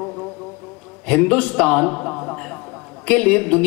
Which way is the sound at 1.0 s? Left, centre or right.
Left.